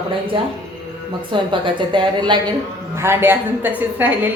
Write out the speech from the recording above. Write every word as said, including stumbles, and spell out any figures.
कपड्यांच्या, मग स्वयंपाकाच्या तयारी लागेल. भांडे अजून तसेच राहिलेले.